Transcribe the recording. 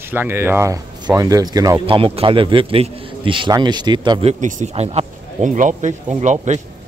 Schlange. Ja, Freunde, genau. Pamukkale wirklich. Die Schlange steht da wirklich sich ein ab. Unglaublich, unglaublich.